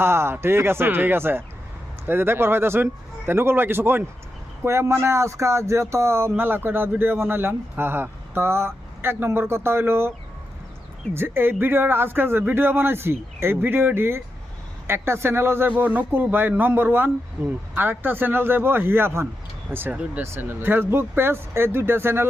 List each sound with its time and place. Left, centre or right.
0.0 s speech: right
11.1 s speech: right
15.7 s speech: right